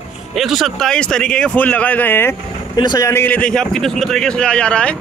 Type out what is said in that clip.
127 तरीके के फूल लगाए गए हैं इन्हें सजाने के लिए। देखिए आप कितने सुंदर तरीके से सजाया जा रहा है।